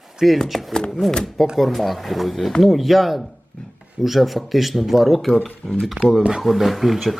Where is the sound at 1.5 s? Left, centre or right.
Centre.